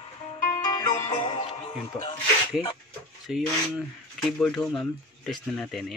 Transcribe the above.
Yun po. Okay. So yung keyboard ho ma'am, test na natin.